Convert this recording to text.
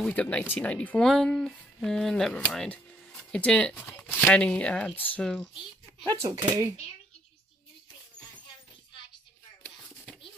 Week of 1991. Never mind. It didn't add any ads, so that's okay.